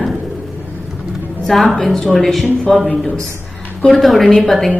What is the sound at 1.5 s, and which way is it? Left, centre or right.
Speech, centre.